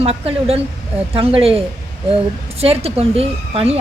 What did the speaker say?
மக்களுடன் தங்களை சேர்த்து கொண்டு பணி.